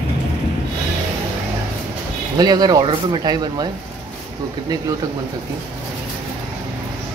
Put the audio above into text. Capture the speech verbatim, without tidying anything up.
Uncle अगर order पे मिठाई बनवाएं तो कितने किलो तक बन सकती है?